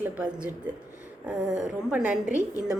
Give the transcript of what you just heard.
பதிஞ்சிடுது. ரொம்ப நன்றி. இந்த.